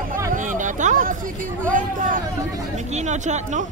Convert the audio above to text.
I need that talk. Make you no chat no.